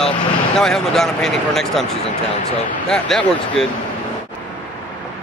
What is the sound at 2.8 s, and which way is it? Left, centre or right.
Speech, centre.